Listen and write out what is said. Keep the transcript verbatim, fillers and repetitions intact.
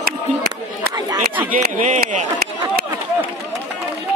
Bé, xiquet, bé.